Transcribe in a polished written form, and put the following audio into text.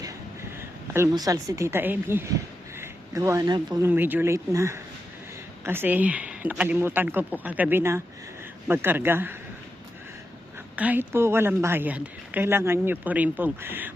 Almusal si Tita Emmy. Gawa na po medyo late na. Kasi nakalimutan ko po kagabi na magkarga. Kahit po walang bayad, kailangan nyo po rin pong